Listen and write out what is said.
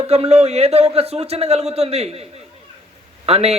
లోకంలో ఏదో ఒక సూచన కలుగుతుంది అనే.